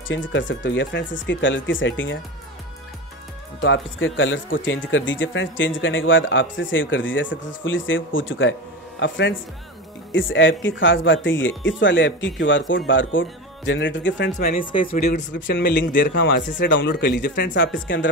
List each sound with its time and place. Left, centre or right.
0.1 s speech: left
3.6 s speech: left
14.4 s a man's voice: left
17.7 s speech: left